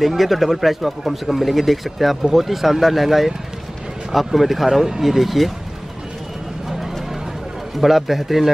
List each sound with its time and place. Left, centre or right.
0.0 s speech: centre
7.8 s speech: centre